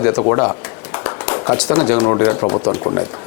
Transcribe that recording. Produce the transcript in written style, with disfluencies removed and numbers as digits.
బాధ్యత కూడా ఖచ్చితంగా జగన్మోహన్ రెడ్డి గారి ప్రభుత్వానికి ఉన్నది.